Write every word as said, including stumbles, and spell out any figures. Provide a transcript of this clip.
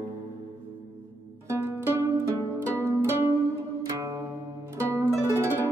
(no speech)